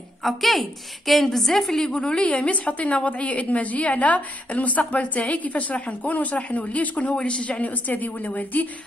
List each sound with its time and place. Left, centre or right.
0.2 s a woman's voice: centre
1.9 s a woman's voice: left